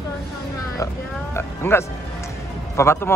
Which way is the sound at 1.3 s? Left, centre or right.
Centre.